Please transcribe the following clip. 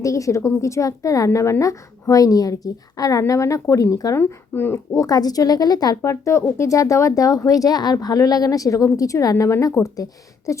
দিকে সেরকম কিছু একটা রান্নাবান্না হয়নি আর কি। আর রান্নাবান্না করিনি, কারণ ও কাজে চলে গেলে তারপর তো ওকে যা দেওয়ার দেওয়া হয়ে যায়, আর ভালো লাগে না সেরকম কিছু রান্নাবান্না করতে। তো।